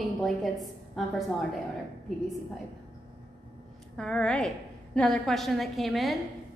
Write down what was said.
Blankets for smaller diameter PVC pipe. All right, another question that came in.